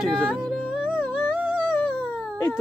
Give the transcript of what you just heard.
ঠিক আছে। এই তো।